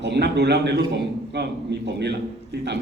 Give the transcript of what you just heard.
ผมนับดูแล้วในรุ่นผมก็มีผมนี่แหละที่ตาม